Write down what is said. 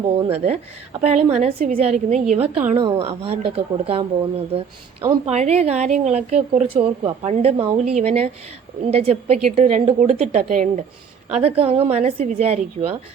പോകുന്നത്. അപ്പോൾ അയാൾ മനസ്സിൽ വിചാരിക്കുന്നത്, ഇവക്കാണോ അവാർഡൊക്കെ കൊടുക്കാൻ പോകുന്നത്? അവൻ പഴയ കാര്യങ്ങളൊക്കെ കുറിച്ച് ഓർക്കുക. പണ്ട് മൗലി ഇവനെ ചെപ്പയ്ക്കിട്ട് രണ്ട് കൊടുത്തിട്ടൊക്കെ ഉണ്ട്. അതൊക്കെ അങ്ങ് മനസ്സിൽ വിചാരിക്കുക.